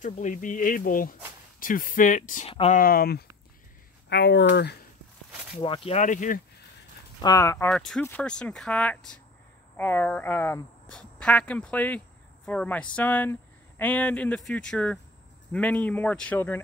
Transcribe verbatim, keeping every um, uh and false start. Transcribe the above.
Comfortably be able to fit um, our, walk you out of here, uh, our two-person cot, our um, pack and play for my son, and in the future, many more children.